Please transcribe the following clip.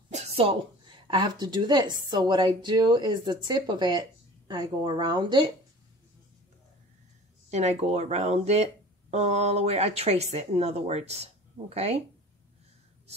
So I have to do this. So what I do is the tip of it, I go around it, and I go around it all the way. I trace it, in other words, okay?